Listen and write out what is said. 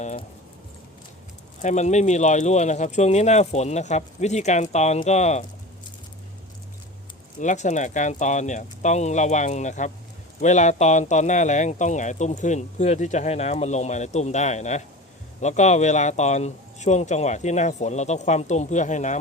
ให้มันไม่มีรอยรั่วนะครับ ช่วงนี้หน้าฝนนะครับ วิธีการตอนก็ ลักษณะการตอนเนี่ยต้องระวังนะครับ เวลาตอนหน้าแล้งต้องหงายตุ้มขึ้น เพื่อที่จะให้น้ำมันลงมาในตุ้มได้นะ แล้วก็เวลาตอนช่วงจังหวะที่หน้าฝนเราต้องคว่ำตุ้มเพื่อให้น้ำ